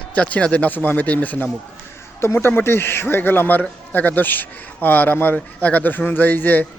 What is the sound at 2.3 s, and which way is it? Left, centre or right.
A man's voice, left.